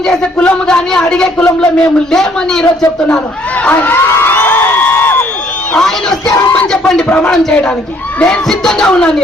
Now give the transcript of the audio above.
చేసే కులం కానీ అడిగే కులంలో మేము లేమని ఈరోజు చెప్తున్నాను. ఆయన వస్తే రమ్మని చెప్పండి ప్రమాణం చేయడానికి, నేను సిద్ధంగా ఉన్నాను.